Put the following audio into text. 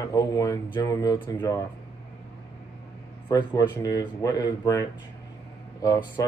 01 General Milton Drive. First question is, what is branch of